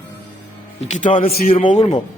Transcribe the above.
İki tanesi 20 olur mu?